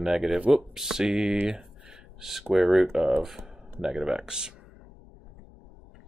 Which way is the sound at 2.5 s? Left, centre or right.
Centre.